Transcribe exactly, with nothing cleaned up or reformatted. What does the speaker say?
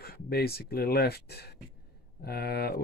basically left uh,